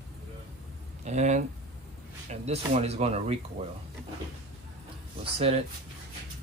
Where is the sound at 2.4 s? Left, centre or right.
Right.